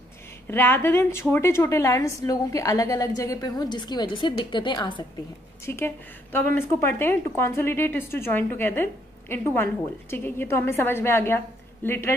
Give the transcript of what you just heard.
Rather than छोटे छोटे lands लोगों के अलग अलग जगह पे हों, जिसकी वजह से दिक्कतें आ सकती हैं। ठीक है, तो अब हम इसको पढ़ते हैं। To consolidate is to join together into one whole. ठीक है, ये तो हमें समझ में आ गया। लिटरल।